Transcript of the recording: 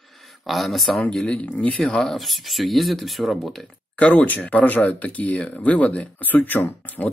А на самом деле нифига, все ездит и все работает. Короче, поражают такие выводы. Суть в чем? Вот.